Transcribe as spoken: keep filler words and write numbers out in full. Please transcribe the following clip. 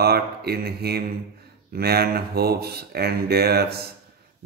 But in him man hopes and dares.